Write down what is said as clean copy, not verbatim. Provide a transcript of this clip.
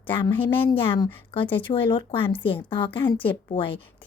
จำให้แม่นยำก็จะช่วยลดความเสี่ยงต่อการเจ็บป่วย